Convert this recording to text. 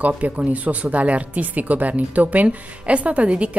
Coppia con il suo sodale artistico Bernie Taupin, è stata dedicata.